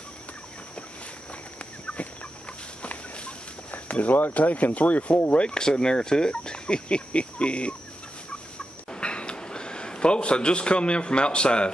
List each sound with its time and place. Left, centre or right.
1.6 s fowl: left
2.8 s chicken: left
3.7 s speech: left
5.3 s speech: left
8.9 s a sound: left